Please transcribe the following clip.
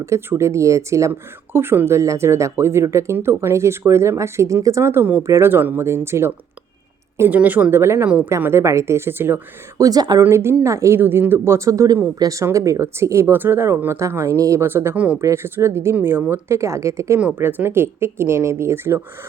ছুড়ে দিয়েছিলাম, খুব সুন্দর লাগছিল। দেখো ওই ভিডিওটা কিন্তু ওখানেই শেষ করে দিলাম। আর সেদিনকে জানো তো মৌপ্রিয়ারও জন্মদিন ছিল, এই জন্য সন্ধ্যেবেলায় না মৌপ্রিয়া আমাদের বাড়িতে এসেছিলো। ওই যে আরণের দিন না, এই দুদিন বছর ধরে মৌপ্রিয়ার সঙ্গে বেরোচ্ছি, এই বছরও তার অন্যথা হয়নি। এই বছর দেখো মৌপ্রিয়া এসেছিলো, দিদি মিয়মোর থেকে আগে থেকে মৌপ্রিয়ার জন্য কেক টেক কিনে এনে দিয়েছিলো।